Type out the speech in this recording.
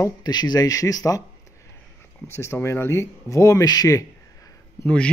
TXRX, tá? Como vocês estão vendo ali. Vou mexer no